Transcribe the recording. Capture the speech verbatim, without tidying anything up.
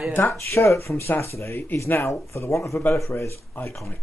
That shirt from Saturday is now, for the want of a better phrase, iconic.